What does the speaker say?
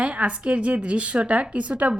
আজকের যে দৃশ্যটা কিছুটা।